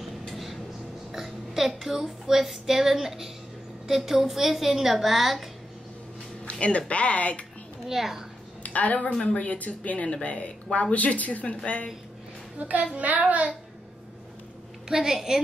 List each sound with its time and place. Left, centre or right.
0.0 s a sound: centre
1.1 s a woman's voice: centre
6.4 s a sound: left
6.9 s speech: left
7.9 s a woman's voice: centre
8.6 s a woman's voice: left
9.1 s speech: left
9.4 s speech: left
12.5 s a child's voice: right
14.9 s a woman's voice: centre